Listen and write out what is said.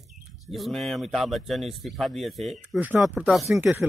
जिसमें अमिताभ बच्चन इस्तीफा दिए थे विश्वनाथ प्रताप सिंह के खिलाफ।